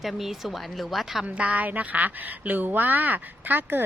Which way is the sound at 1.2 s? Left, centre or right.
Centre.